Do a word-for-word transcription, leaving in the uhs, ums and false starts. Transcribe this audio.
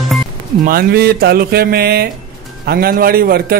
मानवी तालुके में आंगनवाड़ी वर्कर।